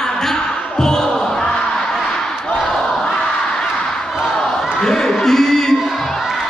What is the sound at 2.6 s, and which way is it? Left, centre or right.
Battle cry, centre.